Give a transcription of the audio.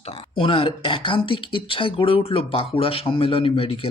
ওনার একান্তিক ইচ্ছায় গড়ে উঠল বাঁকুড়া সম্মেলনী মেডিকেল।